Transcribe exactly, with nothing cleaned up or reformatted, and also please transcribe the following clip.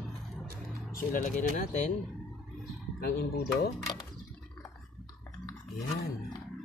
So ilalagay na natin ang imbudo. Ayan.